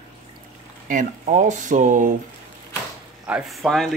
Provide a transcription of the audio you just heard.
And also, I finally